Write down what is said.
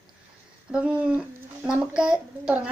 അപ്പം നമുക്ക് തുടങ്ങാം.